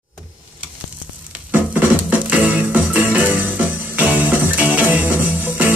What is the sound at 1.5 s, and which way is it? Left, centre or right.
Music, right.